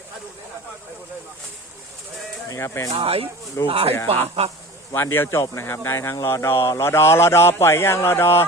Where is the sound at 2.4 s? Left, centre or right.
Left.